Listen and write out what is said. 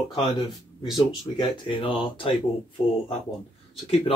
What kind of results we get in our table for that one. So keep an